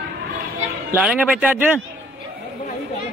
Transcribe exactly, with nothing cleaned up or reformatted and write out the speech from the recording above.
ला लेंगे पेचा अज्ज।